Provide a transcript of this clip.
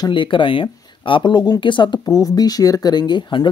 लेकर आए हैं। आप लोगों के साथ प्रूफ भी शेयर करेंगे। 100।